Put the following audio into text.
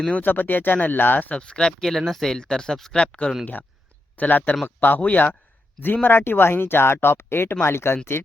तुम्ही उचापती या चॅनलला सबस्क्राईब केलं नसेल तर सबस्क्राईब करून घ्या. चला तर मग पाहूया झी मराठी वाहिनीच्या टॉप 8 मालिकांचे.